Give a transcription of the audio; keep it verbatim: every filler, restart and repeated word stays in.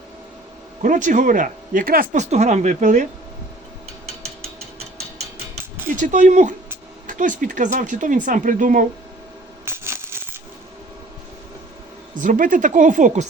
Коротше говоря, якраз по сто грам випили. І чи то йому хтось підказав, чи то він сам придумав зробити такого фокуса.